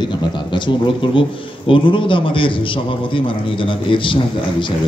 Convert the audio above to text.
আমরা তার কাছে অনুরোধ করব। অনুরোধ আমাদের সভাপতি মাননীয় জনাব এরশাদ আলী সাহেবের।